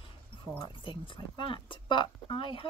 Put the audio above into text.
for things like that. But I have